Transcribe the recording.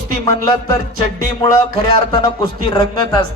कुस्ती म्हणलं तर चड्डीमुळं खऱ्या अर्थानं कुस्ती रंगत असते.